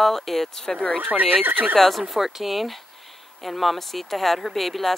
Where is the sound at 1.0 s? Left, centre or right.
Right.